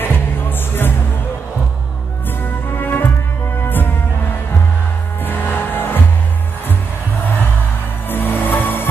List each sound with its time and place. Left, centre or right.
0.0 s music: left
2.7 s music: left
5.2 s music: left
8.1 s music: left